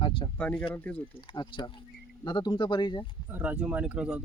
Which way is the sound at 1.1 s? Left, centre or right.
Left.